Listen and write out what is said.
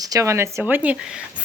Що вона сьогодні?